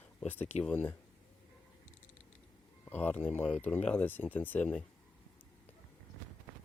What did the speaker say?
Ось такі вони гарний мають рум'янець інтенсивний.